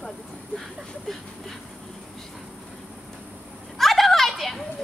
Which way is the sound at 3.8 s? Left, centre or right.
Centre.